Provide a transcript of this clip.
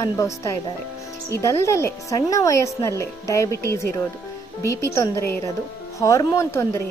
ಅನುಭವಿಸ್ತಾ ಇದ್ದಾರೆ. ಇದಲ್ದಲ್ಲೇ ಸಣ್ಣ ವಯಸ್ಸಿನಲ್ಲೇ ಡಯಾಬಿಟೀಸ್ ಇರೋದು, BP ತೊಂದರೆ ಇರೋದು, ಹಾರ್ಮೋನ್ ತೊಂದರೆ.